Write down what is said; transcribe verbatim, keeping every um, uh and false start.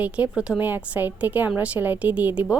রেখে প্রথমে এক সাইড থেকে আমরা সেলাইটি দিয়ে দিব।